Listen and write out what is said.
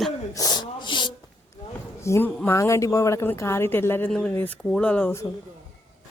ഈ മാങ്ങാണ്ടി പോയി ഇവിടെ കിടന്ന് കാറിയിട്ട് എല്ലാവരും സ്കൂളുള്ള ദിവസം.